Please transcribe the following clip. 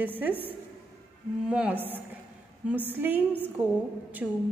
This is mosque. Muslims go to